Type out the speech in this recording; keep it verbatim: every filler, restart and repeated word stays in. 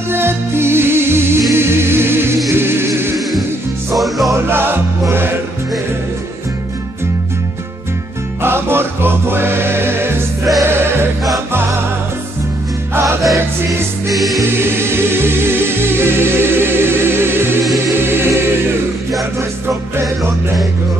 De ti, solo la muerte. Amor como este jamás ha de existir. Ya nuestro pelo negro.